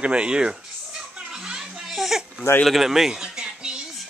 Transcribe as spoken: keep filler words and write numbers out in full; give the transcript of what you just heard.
Looking at you. Now you're looking at me.